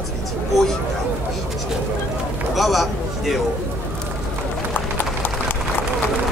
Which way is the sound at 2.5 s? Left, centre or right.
Centre.